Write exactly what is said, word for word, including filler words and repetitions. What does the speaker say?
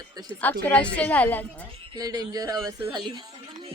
अकराशे झाल्यात. लय डेंजर अवस्था झाली.